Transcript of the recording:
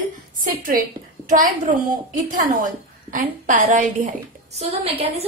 Citrate, tribromoethanol and paraldehyde. So the mechanism